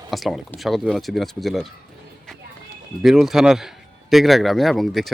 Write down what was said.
আসসালামু আলাইকুম, স্বাগত জানাচ্ছি দিনাজপুর জেলার বিরল থানার টেকরা গ্রামে এবং দেখছেন।